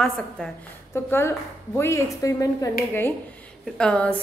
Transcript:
आ सकता है। तो कल वही एक्सपेरिमेंट करने गई।